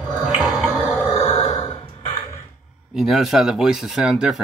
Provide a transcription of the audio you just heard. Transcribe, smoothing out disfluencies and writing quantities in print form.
You notice how the voices sound different.